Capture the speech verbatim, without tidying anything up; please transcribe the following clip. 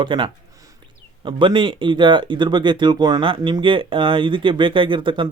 ಓಕೆನಾ? ಬನ್ನಿ, ಈಗ ಇದ್ರ ಬಗ್ಗೆ ತಿಳ್ಕೊಳ್ಳೋಣ. ನಿಮಗೆ ಇದಕ್ಕೆ ಬೇಕಾಗಿರ್ತಕ್ಕಂಥ.